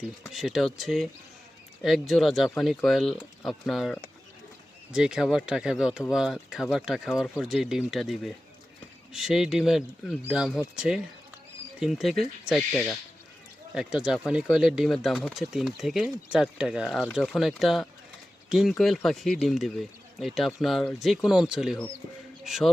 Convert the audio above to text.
সেটা হচ্ছে এক জোড়া জাপানি কয়েল আপনার যে খাবারটা খাবে অথবা খাবারটা খাওয়ার পর যে ডিমটা দিবে, সেই ডিমের দাম হচ্ছে 3 থেকে 4 টাকা। একটা জাপানি কয়েলের ডিমের দাম হচ্ছে 3 থেকে 4 টাকা। আর যখন একটা কিং কোয়েল পাখি ডিম দিবে, এটা আপনার যে কোনো অঞ্চলে হোক।